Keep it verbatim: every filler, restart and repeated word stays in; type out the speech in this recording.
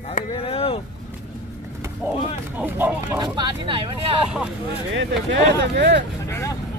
สามสิบวิเร็ว มาที่ไหนวะเนี่ย เมตรสิบเมตรสิบเมตร